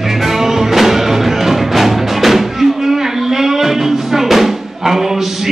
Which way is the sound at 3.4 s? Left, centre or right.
Centre.